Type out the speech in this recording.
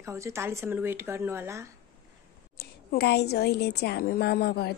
देखाउँछु, तालीसम्म वेट गर्नु होला। गाइज, अहिले चाहिँ हामी मामा घर।